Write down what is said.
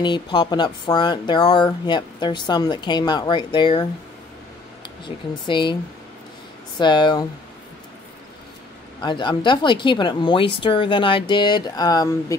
Any popping up front. There are, yep, there's some that came out right there, as you can see. So I'm definitely keeping it moister than I did.